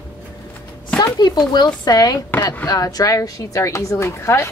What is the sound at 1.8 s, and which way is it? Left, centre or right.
A woman's voice, left.